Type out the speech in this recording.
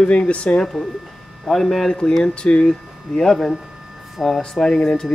Moving the sample automatically into the oven, sliding it into the